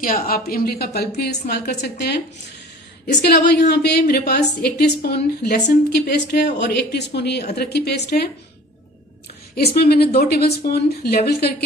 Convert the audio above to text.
या आप इमली का पल्प भी इस्तेमाल कर सकते हैं। इसके अलावा यहाँ पे मेरे पास 1 टीस्पून लहसुन की पेस्ट है और 1 टीस्पून ही अदरक की पेस्ट है। इसमें मैंने 2 टेबलस्पून लेवल करके।